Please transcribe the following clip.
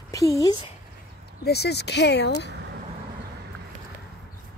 Peas. This is kale.